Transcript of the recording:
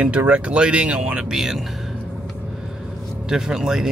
In direct lighting, I want to be in different lighting.